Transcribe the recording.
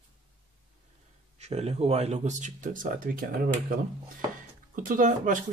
Şöyle Huawei logosu çıktı. Saati bir kenara bırakalım. Kutuda başka